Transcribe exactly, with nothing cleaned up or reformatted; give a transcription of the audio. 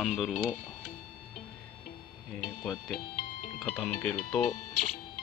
ハンドルを、えー、こうやって傾けると。